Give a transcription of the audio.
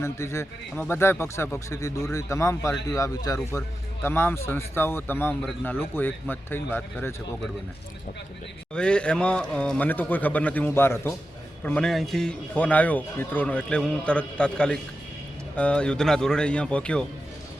વિનંતી છે. આમાં બધા પક્ષાપક્ષીથી દૂર રહી તમામ પાર્ટીઓ આ વિચાર ઉપર, તમામ સંસ્થાઓ, તમામ વર્ગના લોકો એકમત થઈને વાત કરે છે કોગળ બને. હવે એમાં મને તો કોઈ ખબર નથી, હું બહાર હતો, પણ મને અહીંથી ફોન આવ્યો મિત્રોનો, એટલે હું તરત તાત્કાલિક યુદ્ધના ધોરણે અહીંયા પહોંચ્યો.